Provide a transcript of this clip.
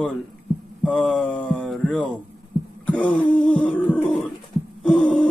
Орел. Король.